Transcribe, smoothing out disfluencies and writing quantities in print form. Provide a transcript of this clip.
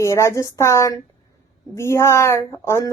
Rajasthan, Bihar,